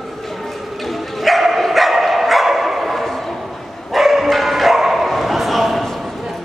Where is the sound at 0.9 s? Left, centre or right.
Centre.